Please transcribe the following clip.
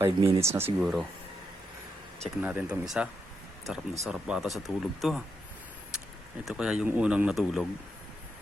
5 minutes na siguro. Check natin tong isa. Sarap na sarap ata sa tulog to ha. Ito kaya yung unang natulog.